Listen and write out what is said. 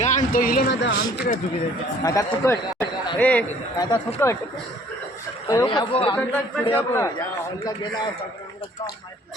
आणि तो इलो ना तर आमची काय चुकी त्याची? आता फुकट ए, आता फुकट. अरे, या हॉलला गेला असता पण आमका स्टॉक माहित नाही.